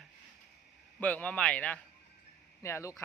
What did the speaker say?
เบิกมาใหม่นะ เนี่ยลูกค้า